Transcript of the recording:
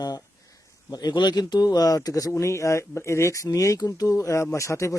এগুলো কিন্তু ঠিক আছে, উনি রিস্ক নিয়েই কিন্তু সাথে।